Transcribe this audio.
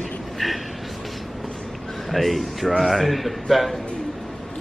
I ate dry. In the back.